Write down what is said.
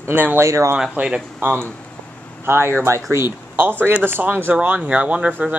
And then later on I played Higher by Creed. All three of the songs are on here. I wonder if there's